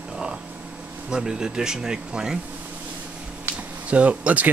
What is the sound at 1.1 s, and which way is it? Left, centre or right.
Speech, centre.